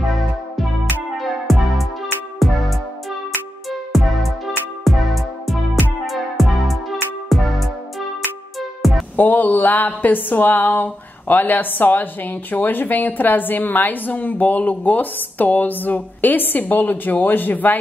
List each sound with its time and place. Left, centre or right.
1.2 s music: centre
3.9 s music: centre
9.1 s speech: left